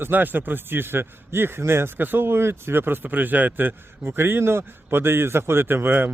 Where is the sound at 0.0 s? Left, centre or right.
Right.